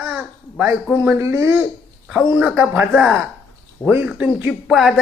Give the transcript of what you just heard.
बायको म्हणली खाऊ नका भाजा, होईल तुमची पादा.